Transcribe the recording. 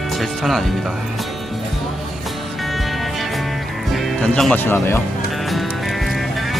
제 스타일은 아닙니다. 된장 맛이 나네요.